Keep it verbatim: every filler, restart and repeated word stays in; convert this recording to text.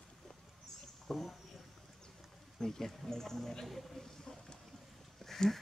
វាចេះនៅខាងនេះ។